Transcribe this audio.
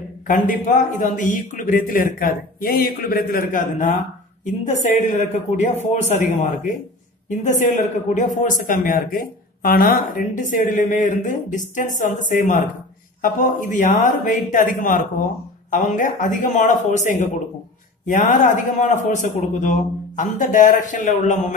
கண்டிப்பா இது வந்து ஈக்குலிபிரியத்தில் இருக்காது. ஏன் ஈக்குலிபிரியத்தில் இருக்காதுன்னா, இந்த சைடில் இருக்கக்கூடிய ஃபோர்ஸ் அதிகமா இருக்கு, இந்த சைடில் இருக்கக்கூடிய ஃபோர்ஸ் கம்மியா இருக்கு. ஆனா ரெண்டு சைடுலயுமே இருந்து டிஸ்டன்ஸ் வந்து சேமா இருக்கு. அப்போ இது யார் வெயிட் அதிகமா இருக்கோ அவங்க அதிகமான ஃபோர்ஸை எங்க கொடுக்கும், யார் அதிகமான ஃபோர்ஸை கொடுக்குதோ அந்த டைரக்ஷன்ல உள்ள.